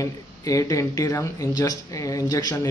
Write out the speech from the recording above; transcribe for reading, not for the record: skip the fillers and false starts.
8 anti-rum injection.